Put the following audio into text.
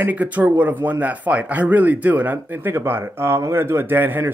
Randy Couture would have won that fight. I really do. And think about it. I'm going to do a Dan Henderson.